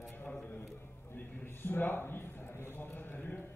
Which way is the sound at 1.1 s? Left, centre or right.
Left.